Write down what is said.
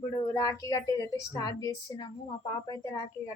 ఇప్పుడు రాఖీ కట్టేది అయితే స్టార్ట్ చేస్తున్నాము. మా పాప అయితే రాఖీ.